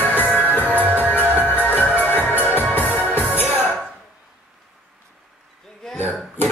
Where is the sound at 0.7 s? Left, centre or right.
Right.